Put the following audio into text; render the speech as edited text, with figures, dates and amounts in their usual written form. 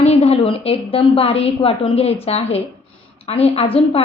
पाणी घालून एकदम बारीक वाटून घ्यायचं आहे आणि अजून.